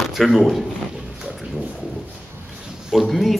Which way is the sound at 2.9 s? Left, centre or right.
Centre.